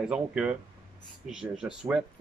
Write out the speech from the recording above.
Raison que je souhaite.